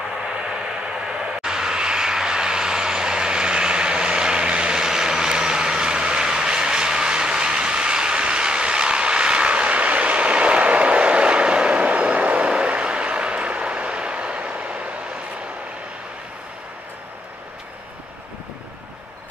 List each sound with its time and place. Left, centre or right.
1.0 s vehicle: centre